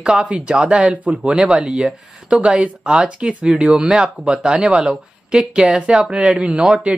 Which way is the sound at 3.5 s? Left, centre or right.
Centre.